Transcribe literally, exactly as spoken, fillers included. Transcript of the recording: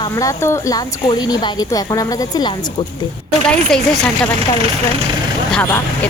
আমরা তো লাঞ্চ করিনি বাইরে, তো এখন আমরা যাচ্ছি লাঞ্চ করতে। তো গাইজ, এই যে Santa Monica restaurant dhaba.